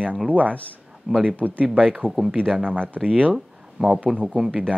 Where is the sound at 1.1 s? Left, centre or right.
Right.